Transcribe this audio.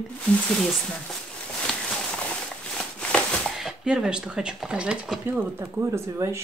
Интересно. Первое, что хочу показать, купила вот такую развивающую.